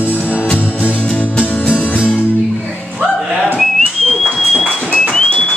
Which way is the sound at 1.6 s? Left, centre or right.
Left.